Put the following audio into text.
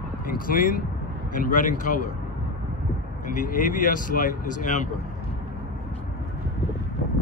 And clean and red in color. And the ABS light is amber.